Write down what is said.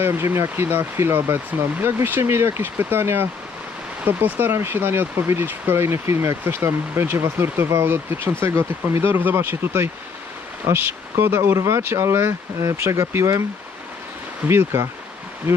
Ziemniaki na chwilę obecną. Jakbyście mieli jakieś pytania, to postaram się na nie odpowiedzieć w kolejnym filmie, jak coś tam będzie Was nurtowało dotyczącego tych pomidorów. Zobaczcie, tutaj aż szkoda urwać, ale przegapiłem wilka. Już.